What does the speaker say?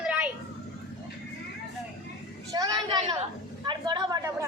రాయి. శివగాని కన్ను ఆడు గొడవ పడ్డప్పుడు.